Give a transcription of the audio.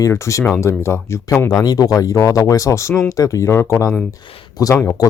의미를 두시면 안 됩니다. 6평 난이도가 이러하다고 해서 수능 때도 이럴 거라는 보장이 없거든요.